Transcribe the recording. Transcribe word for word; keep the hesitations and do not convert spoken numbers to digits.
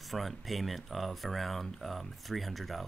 Front payment of around um, three hundred dollars.